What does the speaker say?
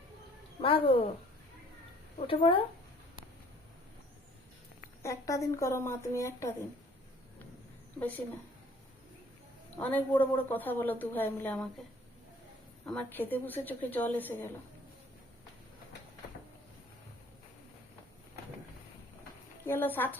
মা গো, উঠে পড়ো। একটা দিন করো মা তুমি, একটা দিন, বেশি না। অনেক বড় বড় কথা বলো দু ভাই মিলে আমাকে। আমার খেতে বসে চোখে জল এসে গেল। কি হলো? সাত।